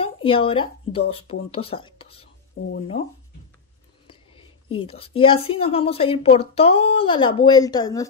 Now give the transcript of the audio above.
Y ahora dos puntos altos, 1 y 2. Y así nos vamos a ir por toda la vuelta de nuestro.